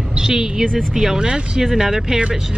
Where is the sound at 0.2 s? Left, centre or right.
Right.